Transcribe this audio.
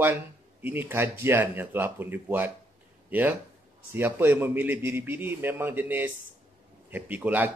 Ini kajian yang telah pun dibuat. Ya. Siapa yang memilih biri-biri memang jenis happy go lucky.